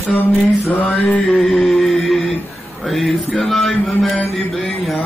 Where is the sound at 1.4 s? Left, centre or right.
Centre.